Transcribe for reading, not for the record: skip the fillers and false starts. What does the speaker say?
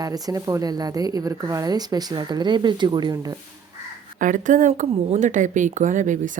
പാരറ്റ്സിനെ പോലെ അല്ലാതെ ഇവർക്ക് വളരെ സ്പെഷ്യൽ ആയിട്ടുള്ളൊരു എബിലിറ്റി കൂടിയുണ്ട്. അടുത്തത് നമുക്ക് 3 type iguana babies.